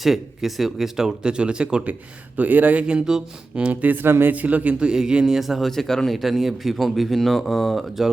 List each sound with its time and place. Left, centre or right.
0.0 s speech: centre
1.9 s speech: right
2.8 s speech: centre
3.7 s speech: right
4.0 s speech: right
4.3 s speech: right
4.8 s speech: centre
6.2 s speech: centre